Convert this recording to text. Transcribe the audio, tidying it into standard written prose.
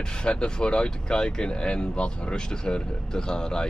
Verder vooruit te kijken en wat rustiger te gaan rijden.